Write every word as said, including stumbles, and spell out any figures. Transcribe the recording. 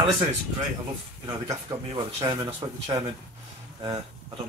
Listen, it's great. I love, you know, the gaffer got me, well, the chairman. I spoke to the chairman. Uh, I don't.